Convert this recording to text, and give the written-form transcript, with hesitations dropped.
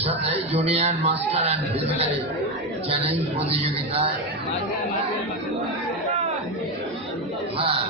সাথে junior master and physically challenge প্রতিযোগিতায়। হ্যাঁ।